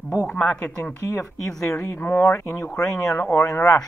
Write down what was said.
book market in Kiev, if they read more in Ukrainian or in Russian.